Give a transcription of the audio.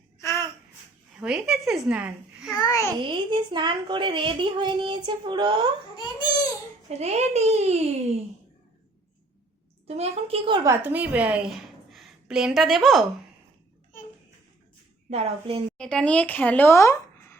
হয়ে গেছে স্নান? এই যে স্নান করে রেডি হয়ে নিয়েছে পুরো। রেডি। তুমি এখন কি করবা? তুমি প্লেনটা দেবো? দাঁড়াও, প্লেন এটা নিয়ে খেলো।